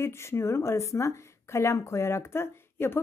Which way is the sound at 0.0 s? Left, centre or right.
Left.